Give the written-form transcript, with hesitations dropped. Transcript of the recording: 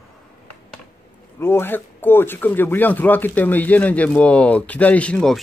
로 했고, 지금 이제 물량 들어왔기 때문에 이제는 이제 뭐 기다리시는 거 없이.